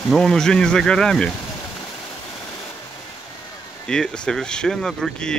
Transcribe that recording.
Но он уже не за горами. И совершенно другие.